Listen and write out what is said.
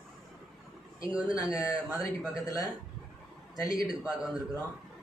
இங்கே வந்து நாங்கள் மதுரைக்கு பக்கத்தில் ஜல்லிக்கட்டுக்கு பார்க்க வந்திருக்கிறோம்.